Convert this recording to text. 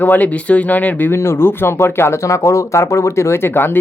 বলে বিশ্ব উষ্ণায়নের বিভিন্ন রূপ সম্পর্কে আলোচনা করো। তার পরবর্তী রয়েছে গান্ধী।